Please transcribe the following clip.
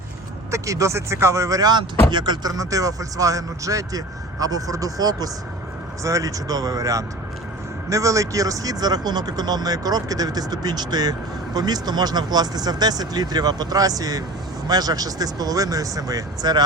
Такий досить цікавий варіант, як альтернатива Volkswagen Jetta або Ford Focus. Взагалі чудовий варіант. Невеликий розхід за рахунок економної коробки 9-ступінчатої по місту можна вкластися в 10 літрів, а по трасі в межах 6,5-7. Це